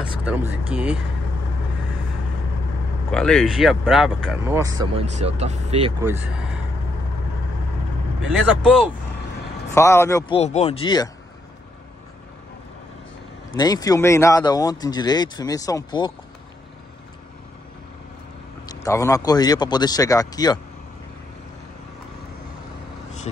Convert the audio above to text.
Escutando a musiquinha aí. Com alergia braba, cara. Nossa, mãe do céu, tá feia a coisa. Beleza, povo? Fala, meu povo, bom dia. Nem filmei nada ontem direito, filmei só um pouco. Tava numa correria pra poder chegar aqui, ó.